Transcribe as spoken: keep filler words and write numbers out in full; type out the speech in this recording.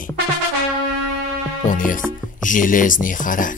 У них железный характер.